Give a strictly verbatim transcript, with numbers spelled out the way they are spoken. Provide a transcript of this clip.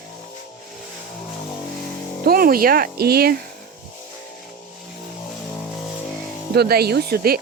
Тому я і додаю сюди.